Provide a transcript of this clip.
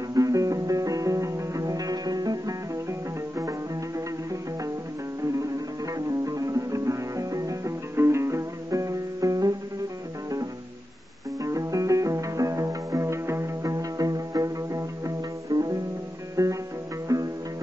(no speech)